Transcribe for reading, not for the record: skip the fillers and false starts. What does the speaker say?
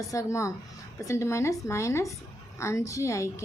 Plus ஆகுமா? Plus into minus minus 5 ஐ.